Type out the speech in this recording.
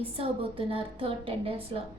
Miss అవబోతున్నారు third 10 డేస్లో.